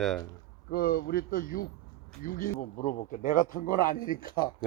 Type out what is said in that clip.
그 우리 또 6인 뭐 물어볼게. 내가 탄 건 아니니까.